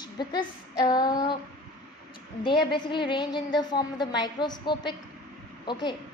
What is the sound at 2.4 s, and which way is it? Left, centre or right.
A woman's voice, centre.